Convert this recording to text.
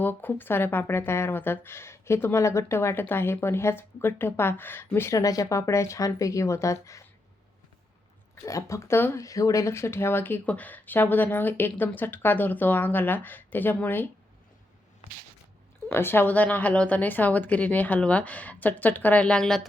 खूप साऱ्या पापड्या तयार होतात. हे तुम्हाला घट्ट वाटत आहे, पण ह्याच घट्ट मिश्रणाच्या पापड्या छानपैकी होतात. फक्त एवढे लक्ष ठेवा की साबुदाणा एकदम चटका धरतो अंगाला, त्याच्यामुळे साबुदाणा हलवताना सावधगिरीने हलवा. चटचट करायला लागला.